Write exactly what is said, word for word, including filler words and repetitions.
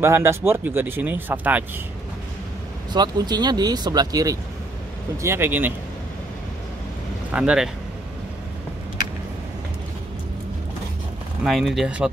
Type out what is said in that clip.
Bahan dashboard juga di sini soft touch. Slot kuncinya di sebelah kiri. Kuncinya kayak gini. Standar ya. Nah, ini dia slot.